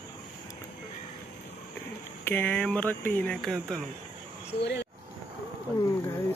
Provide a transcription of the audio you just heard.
Camera clean ആക്കാത്തതാണ്.